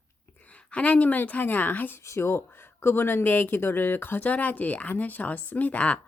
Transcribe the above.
하나님을 찬양하십시오. 그분은 내 기도를 거절하지 않으셨습니다.